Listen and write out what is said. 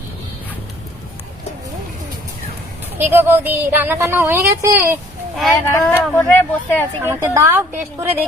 কি গো বৌদি, রান্না টান্না হয়ে গেছে? হ্যাঁ, রান্না করে বসে আছি। আমাকে দাও, টেস্ট করে দেখি।